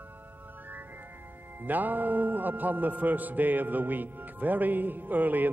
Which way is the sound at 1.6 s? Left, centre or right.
Right.